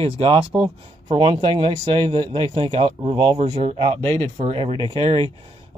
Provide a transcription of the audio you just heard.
Is gospel. For one thing, they say that they think revolvers are outdated for everyday carry.